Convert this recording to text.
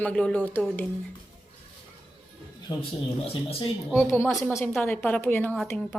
Magluluto din. Ano gusto niyo? Maasim-asim? Opo, maasim-asim tatay. Para po yan ang ating.